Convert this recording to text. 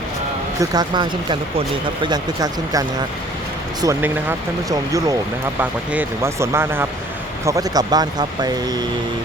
คึกคักมากเช่นกันทุกคนนี่ครับก็ยังคึกคักเช่นกันนะฮะ ส่วนหนึ่งนะครับท่านผู้ชมยุโรปนะครับ บางประเทศหรือว่าส่วนมากนะครับเขาก็จะกลับบ้านครับไป